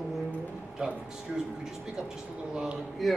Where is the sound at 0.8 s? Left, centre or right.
Centre.